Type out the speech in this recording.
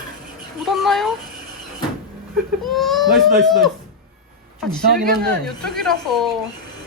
묻었나요? Nice nice nice. 좀 이상하긴 지우개는 한데. 이쪽이라서.